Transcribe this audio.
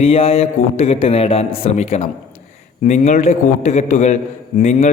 ശരിയായ കൂട്ടുകെട്ട് നേടാൻ ശ്രമിക്കണം. നിങ്ങളുടെ കൂട്ടുകെട്ടുകൾ നിങ്ങൾ.